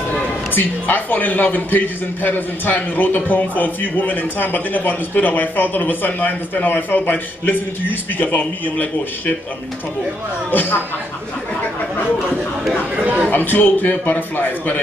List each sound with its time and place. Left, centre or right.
0.6 s a man's voice: left
10.5 s a man's voice: left
12.9 s a sound: right
13.3 s a man's voice: left